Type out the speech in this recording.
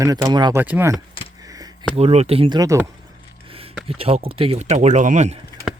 전에도 한번 와봤지만 올라올 때 힘들어도 저 꼭대기 딱 올라가면.